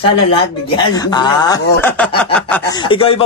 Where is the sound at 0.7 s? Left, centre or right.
Centre.